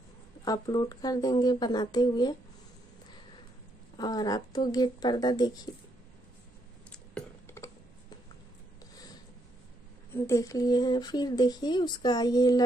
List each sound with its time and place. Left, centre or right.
0.5 s speech: centre
3.9 s speech: centre
6.9 s a sound: centre
10.1 s speech: centre